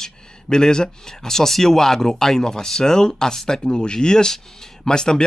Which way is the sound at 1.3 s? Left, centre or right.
Centre.